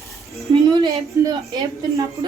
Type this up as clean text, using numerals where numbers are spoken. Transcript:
మినుములు వేపుతున్నప్పుడు.